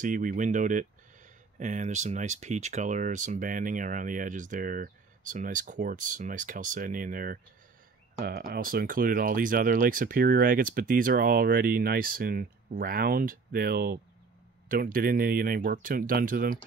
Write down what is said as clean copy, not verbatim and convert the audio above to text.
See, we windowed it, and there's some nice peach color, some banding around the edges there, some nice quartz, some nice chalcedony in there. I also included all these other Lake Superior agates, but these are already nice and round. Didn't need any work done to them.